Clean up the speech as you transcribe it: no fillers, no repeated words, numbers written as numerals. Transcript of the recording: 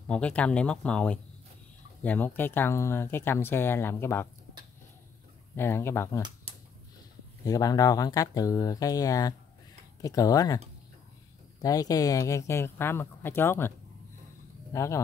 Một cái căm để móc mồi và một cái căm xe làm cái bậc. Đây là cái bậc nè. Thì các bạn đo khoảng cách từ cái cửa nè tới cái khóa chốt nè. Đó các bạn.